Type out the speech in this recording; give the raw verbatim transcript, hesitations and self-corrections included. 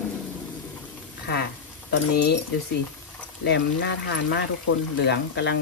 ค่ะ ตอนนี้ดูสิ แหลมน่าทานมากทุกคนเหลืองกำลัง